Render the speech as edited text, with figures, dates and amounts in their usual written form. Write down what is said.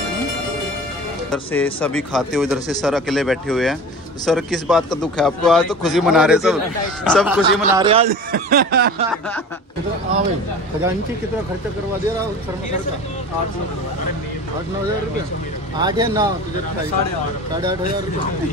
इधर से सभी खाते हुए, इधर से सर अकेले बैठे हुए हैं। तो सर किस बात का दुख है आपको? आज तो खुशी मना रहे सब, सब खुशी मना रहे हैं आज। हाँ भाई खजांची कितना खर्चा करवा दिया राहुल शर्मा सर का? 8-9 हजार रुपये। 8 या 9, तुझे 8,500 रुपये।